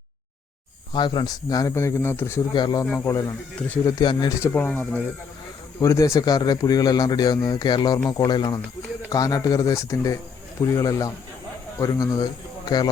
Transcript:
Hi friends, ഞാനിപ്പോൾ നിൽക്കുന്നത് തൃശ്ശൂർ കേരളവർമ്മ കോളേജിലാണ്. തൃശ്ശൂരെത്തി അന്വേഷിച്ചപ്പോഴാണ് അറിഞ്ഞത് ഒരു ദേശക്കാരുടെ പുലികളെല്ലാം റെഡിയാകുന്നത് കേരളവർമ്മ കോളേജിലാണെന്ന്. കാനാട്ടുകര ദേശത്തിന്റെ പുലികളെല്ലാം ഒരുങ്ങുന്നത് കേരള.